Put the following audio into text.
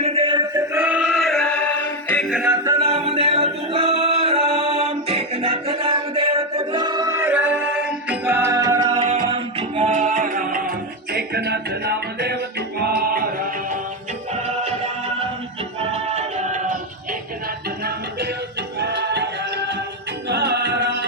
Tukaram, Eknath Namdev Tukaram, Eknath Namdev Tukaram, Tukaram Tukaram, Eknath Namdev Tukaram, Tukaram Tukaram, Eknath Namdev Tukaram, Tukaram.